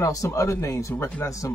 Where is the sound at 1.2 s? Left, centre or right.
Left.